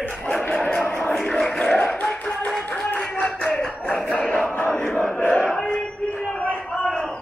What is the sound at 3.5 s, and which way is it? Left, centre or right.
Music, centre.